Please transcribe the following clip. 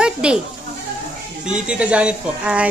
Birthday. Si Tita Janet po. Ay.